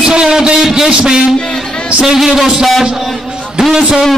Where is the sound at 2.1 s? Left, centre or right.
Centre.